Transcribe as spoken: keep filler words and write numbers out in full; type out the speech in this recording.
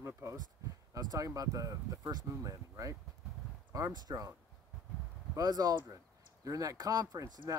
I'm gonna post. I was talking about the, the first moon landing, right? Armstrong, Buzz Aldrin, they're in that conference in that